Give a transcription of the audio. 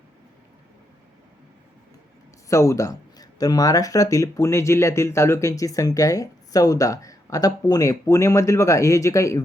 14. तर महाराष्ट्रातील पुणे जिल्ह्यातील तालुक्यांची संख्या आहे 14. आता पुणेमधील बघा हे जे काही